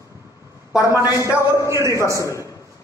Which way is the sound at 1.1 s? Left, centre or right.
Left.